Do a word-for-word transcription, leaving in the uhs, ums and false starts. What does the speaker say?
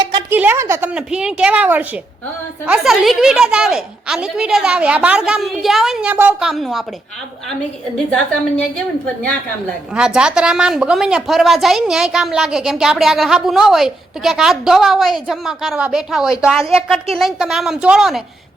એક કટકી લેવો ને તો તમને ફીણ કેવા વળશે. અસલ લિક્વિડ જ આવે, આ લિક્વિડ જ આવે. આ બાર ગામ ગયા હોય ને ત્યાં બહુ કામનું આપણે. આ મેં જાત્રામાં ન્યા ગયા હોય ને ન્યા કામ લાગે. હા, જાત્રામાં ને ગમે ત્યાં ફરવા જાય ને ત્યાંય કામ લાગે, કેમ કે આપણે આગળ હાબુ ન હોય તો ક્યાંક હાથ ધોવા હોય, જમવા કરવા બેઠા હોય તો આ એક કટકી લઈને તમે આમ આમ ચોળો ને.